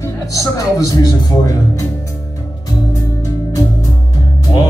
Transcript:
Some Elvis music for you.